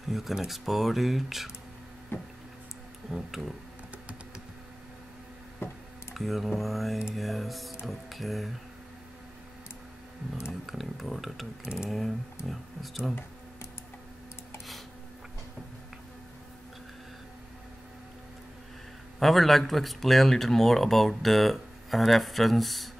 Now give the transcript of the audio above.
You can export it into PMY. Yes, okay. Now you can import it again. Yeah, it's done. I would like to explain a little more about the reference.